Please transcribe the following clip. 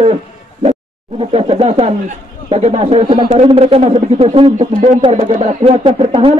Kesebelasan bagaimana sementara ini mereka masih begitu sulit untuk membongkar bagaimana kuatnya pertahanan.